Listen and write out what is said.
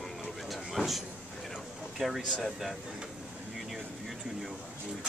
A little bit too much. Kerry said that you two knew each